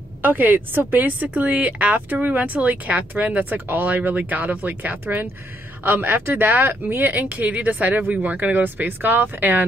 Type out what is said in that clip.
Okay, so basically after we went to Lake Catherine, that's like all I really got of Lake Catherine. After that, me and Katie decided we weren't gonna go to Space Golf, and